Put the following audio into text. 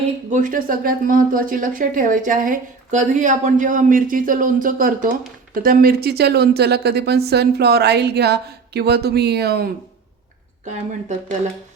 एक गोष्ट सगळ्यात महत्त्वाची लक्षात ठेवायची आहे, कधीही आपण जेव्हा मिरचीचं लोणचं करतो तर त्या मिरचीच्या लोणच्याला कधी पण सनफ्लॉवर ऑइल घ्या किंवा तुम्ही काय म्हणतात त्याला.